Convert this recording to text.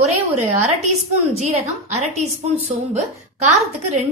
ஒரே ஒரு அரை டீஸ்பூன் ஜீரகம், அரை டீஸ்பூன் சோம்பு, காரத்துக்கு 2